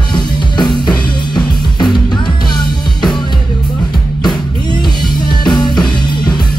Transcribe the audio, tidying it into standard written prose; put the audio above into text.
Мамо, моя люба, мій герой.